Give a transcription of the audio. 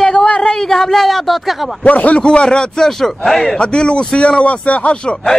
Waa ra'yiga hablahayaa dood ka qaba. War xilku waa raadsasho, haddii lagu siiyana waa seexasho.